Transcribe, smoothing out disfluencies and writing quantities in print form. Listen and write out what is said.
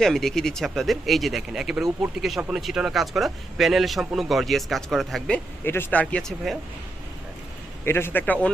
আমি দেখিয়ে দিচ্ছি আপনাদের। এই যে দেখেন, একেবারে উপর থেকে সম্পূর্ণ ছিটানো কাজ করা, প্যানেলের সম্পূর্ণ গর্জিয়াস কাজ করা থাকবে। এটার সাথে আর কি আছে ভাইয়া? এটার সাথে একটা।